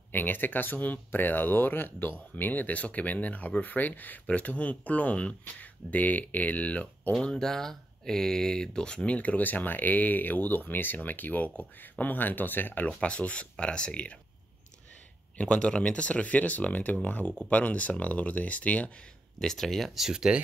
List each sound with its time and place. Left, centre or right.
0.1 s speech: left
7.1 s speech: centre; by 12.8 s left
12.8 s speech: left
15.3 s speech: centre
19.4 s speech: centre
20.0 s speech: centre